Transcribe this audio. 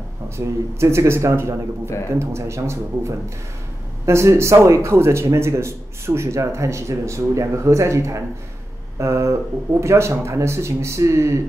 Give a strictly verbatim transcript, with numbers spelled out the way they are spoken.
啊，所以这这个是刚刚提到那个部分，跟同侪相处的部分。但是稍微扣着前面这个数学家的叹息这本书，两个合在一起谈，呃，我我比较想谈的事情是。